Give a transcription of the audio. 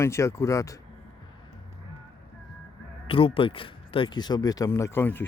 Momencie akurat trupek taki sobie tam na końcu.